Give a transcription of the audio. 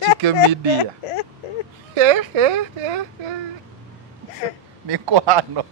Kike Media. Mikwano.